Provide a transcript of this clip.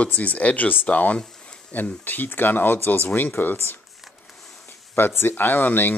Put these edges down and heat gun out those wrinkles. But the ironing